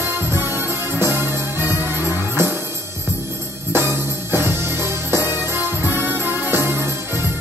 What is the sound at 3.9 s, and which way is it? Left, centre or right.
Music, right.